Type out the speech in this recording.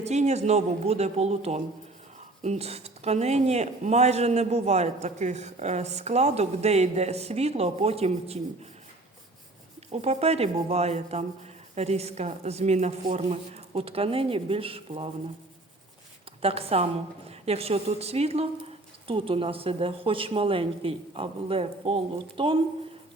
Тіні знову буде полутон. В тканині майже не буває таких складок, де йде світло, а потім тінь. У папері буває там різка зміна форми, у тканині більш плавна. Так само, якщо тут світло, тут у нас іде хоч маленький, але полутон.